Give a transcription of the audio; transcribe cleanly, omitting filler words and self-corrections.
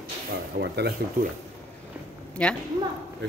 Para aguantar la estructura. ¿Ya?